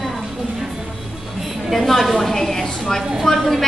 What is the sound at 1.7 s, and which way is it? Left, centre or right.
A woman's voice, centre.